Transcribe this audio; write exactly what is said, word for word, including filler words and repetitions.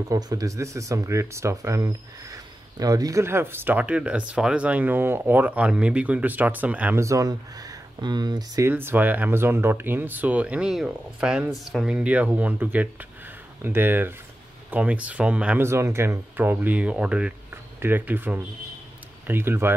Look out for this. This is some great stuff. And uh, Regal have started, as far as I know, or are maybe going to start some Amazon um, sales via amazon dot in. So any fans from India who want to get their comics from Amazon can probably order it directly from Regal via.